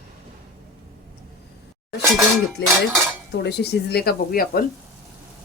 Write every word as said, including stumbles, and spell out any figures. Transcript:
शिजवून घेतलेले आहे. थोडेसे शिजले का बघूया आपण.